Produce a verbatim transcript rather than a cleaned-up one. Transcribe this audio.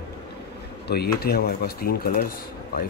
तो ये थे हमारे पास तीन कलर्स। आई।